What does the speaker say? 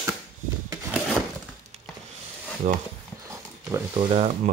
Rồi, vậy tôi đã mở.